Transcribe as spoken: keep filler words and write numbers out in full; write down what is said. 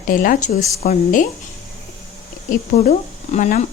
పట్టేలా చూసుకోండి. ఇప్పుడు మనం.